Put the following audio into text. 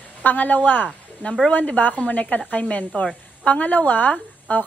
Pangalawa, number one, di ba, kumonek ka kay mentor. Pangalawa,